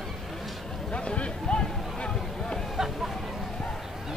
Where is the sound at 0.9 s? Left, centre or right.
Left.